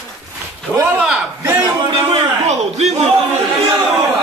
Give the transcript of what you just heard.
Вова! Бей ему прямые в голову, длинные прямые.